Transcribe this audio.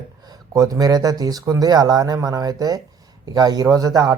కొత్తిమీర అయితే తీసుకుంది. అలానే మనమైతే ఇక ఈరోజైతే.